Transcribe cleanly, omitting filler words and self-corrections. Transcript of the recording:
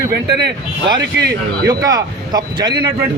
వెంటనే వారికి ఈ యొక్క జరిగినటువంటి.